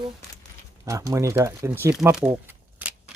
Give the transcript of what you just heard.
อ่ะมื้อนี้ก็เป็นคลิปมาปลูก